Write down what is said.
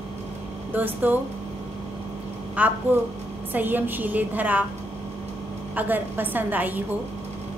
दोस्तों, आपको संयमशीले धरा अगर पसंद आई हो।